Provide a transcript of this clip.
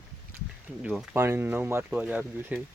જો પાણીનું નવું માટલું આજે આવી ગયું છે.